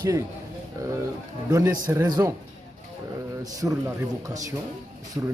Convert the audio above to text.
Donner ses raisons sur la révocation, sur